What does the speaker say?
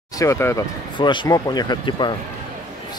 Все это этот флешмоб у них, это типа.